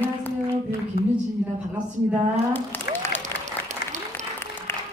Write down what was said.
안녕하세요. 배우 김윤진입니다. 반갑습니다.